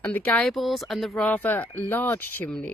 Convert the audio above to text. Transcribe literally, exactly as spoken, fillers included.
And the gables and the rather large chimney.